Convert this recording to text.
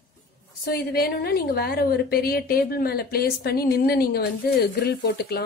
So இது வேணும்னா நீங்கள் வேற ஒரு பெரிய டேபிள் மேலே பிளேஸ் பண்ணி நின்று நீங்கள் வந்து கிரில் போட்டுக்கலாம்.